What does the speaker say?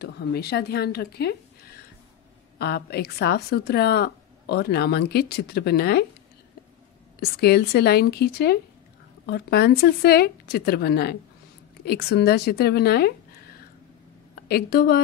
तो हमेशा ध्यान रखें, आप एक साफ सुथरा और नामांकित चित्र बनाएं, स्केल से लाइन खींचें और पेंसिल से चित्र बनाएं, एक सुंदर चित्र बनाएं। एक दो बार।